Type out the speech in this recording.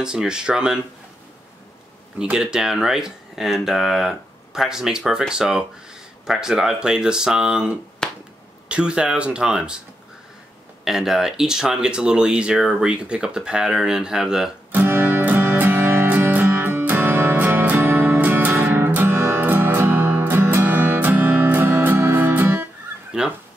And you're strumming and you get it down right, and practice makes perfect. So practice it. I've played this song 2,000 times, and each time gets a little easier where you can pick up the pattern and have the you know.